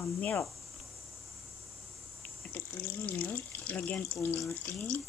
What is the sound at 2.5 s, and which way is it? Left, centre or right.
Speech, left.